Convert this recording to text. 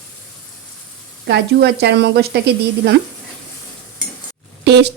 কাজু আর চারমগজটাকে দিয়ে দিলাম। টেস্ট।